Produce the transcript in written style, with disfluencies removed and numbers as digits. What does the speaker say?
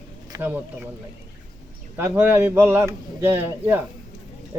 সামর্থ্য আমার নাই। তারপরে আমি বললাম যে ইয়া।